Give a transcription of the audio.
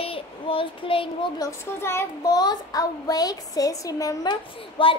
Was playing Roblox because I was awake, sis, remember, while